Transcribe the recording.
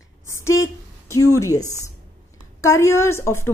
Stay curious. Careers of